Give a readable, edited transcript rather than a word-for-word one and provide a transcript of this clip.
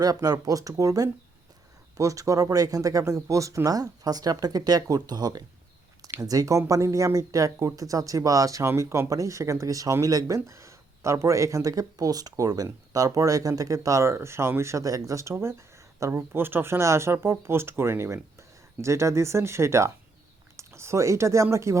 আপনার পোস্ট করবেন। পোস্ট করার পরে এখান থেকে আপনাকে পোস্ট না, ফার্স্টে আপনাকে ট্যাগ করতে হবে। যেই কোম্পানি নিয়ে আমি ট্যাগ করতে চাচ্ছি বা শাওমি কোম্পানি, সেখান থেকে শাওমি লিখবেন। তারপর এখান থেকে পোস্ট করবেন। তারপর এখান থেকে তার শাওমির সাথে অ্যাডজাস্ট হবে। তারপর পোস্ট অপশানে আসার পর পোস্ট করে নেবেন যেটা দিচ্ছেন সেটা। সো এইটা দিয়ে আমরা কীভাবে